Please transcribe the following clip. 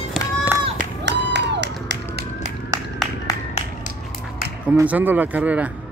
Comenzando la carrera.